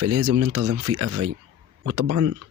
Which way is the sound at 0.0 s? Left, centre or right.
Right.